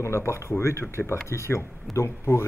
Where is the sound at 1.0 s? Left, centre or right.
Left.